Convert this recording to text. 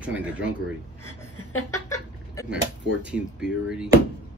Trying to get drunk already. My 14th beer already.